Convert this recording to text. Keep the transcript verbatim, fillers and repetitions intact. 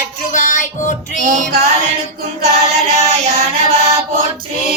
ஆற்றுவாய் போற்றி. ஓம் காலனுக்கும் காலனாயானவா போற்றி.